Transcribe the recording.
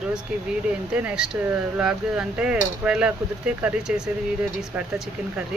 రోజుకి వీడియో అంతే. Next vlog అంటే ఒకవేళ కుదిరితే కర్రీ చేసేది వీడియో తీసి పెడతా, చికెన్ కర్రీ.